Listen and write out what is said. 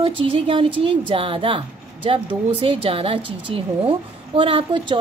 वो चीज़ें क्या होनी चाहिए, ज़्यादा। जब दो से ज़्यादा चीज़ें हों और आपको।